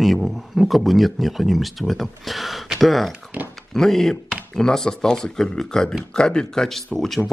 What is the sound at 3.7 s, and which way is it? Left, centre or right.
Speech, centre.